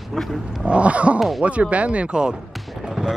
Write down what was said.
Oh, what's your band name called?